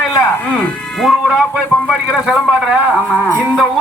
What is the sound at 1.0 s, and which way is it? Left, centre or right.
A man's voice, centre.